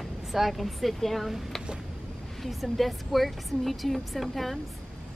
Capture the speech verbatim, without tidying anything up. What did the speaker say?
So I can sit down, do some desk work, some YouTube sometimes.